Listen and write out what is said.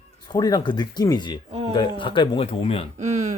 소리랑 그 느낌이지. 그러니까 가까이 뭔가 이렇게 오면.